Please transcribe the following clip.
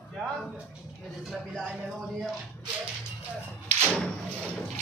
क्या? जिसमें बिलाई में वो नहीं है।